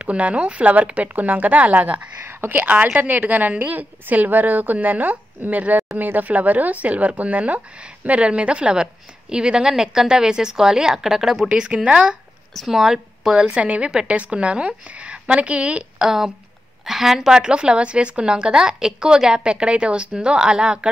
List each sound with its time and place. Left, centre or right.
0.0 s a woman's voice: right; by 11.4 s centre
11.4 s a woman's voice: centre
12.5 s a woman's voice: centre
13.5 s a woman's voice: right
16.0 s a woman's voice: centre